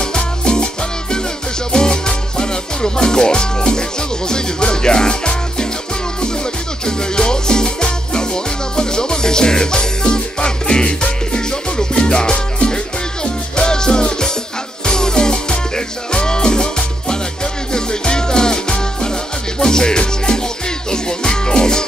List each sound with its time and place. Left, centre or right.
0.0 s music: left
1.7 s music: left
6.9 s music: centre
17.7 s music: centre